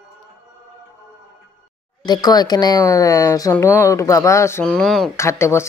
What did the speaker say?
দেখো, এখানে সোনু, ওর বাবা সোনু খাতে বসে।